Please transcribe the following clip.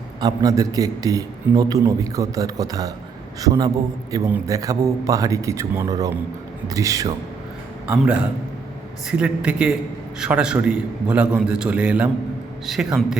আপনাদেরকে একটি নতুন অভিজ্ঞতার কথা শোনাবো এবং দেখাবো পাহাড়ি কিছু মনোরম দৃশ্য। আমরা সিলেট থেকে সরাসরি ভোলাগঞ্জে চলে এলাম। সেখান থেকে।